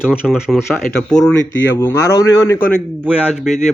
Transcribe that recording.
জনসংখ্যা সমস্যা, এটা পৌরনীতি এবং আরো অনেক অনেক অনেক বই আসবে। যে।